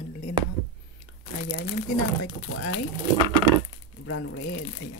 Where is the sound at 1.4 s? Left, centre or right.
Left.